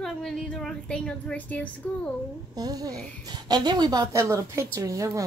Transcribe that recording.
I'm going to do the wrong thing on the first day of school. Mm-hmm. And then we bought that little picture in your room.